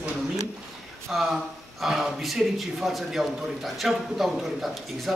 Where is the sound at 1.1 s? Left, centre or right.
Centre.